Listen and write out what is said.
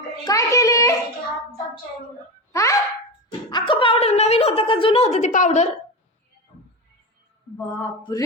काय केले? हा, अख्खं पावडर नवीन होतं का जुनं होतं ते पावडर? बापरे.